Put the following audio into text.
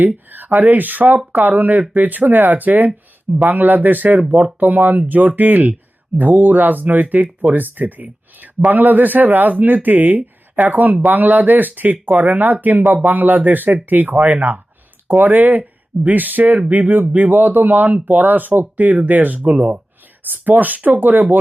আর এই সব কারণের পেছনে আছে বাংলাদেশের বর্তমান জটিল ভূ রাজনৈতিক পরিস্থিতি। বাংলাদেশের রাজনীতি এখন বাংলাদেশ ঠিক করে না কিংবা বাংলাদেশের ঠিক হয় না, করে বিশ্বের বিবদমান পরাশক্তির দেশগুলো। স্পষ্ট করে।